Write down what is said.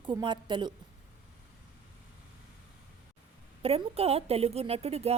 కుమార్తెలు. ప్రముఖ తెలుగు నటుడిగా